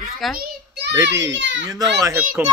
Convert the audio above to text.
This guy? Baby, you know I have.